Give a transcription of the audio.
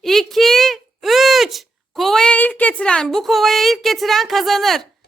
2, 3. Kovaya ilk getiren, bu kovaya ilk getiren kazanır.